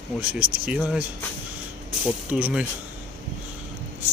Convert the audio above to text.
Ось є такий навіть потужний.